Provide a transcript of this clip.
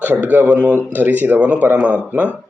ಖಡ್ಗವನ್ನು ಧರಿಸಿದವನು ಪರಮಾತ್ಮ.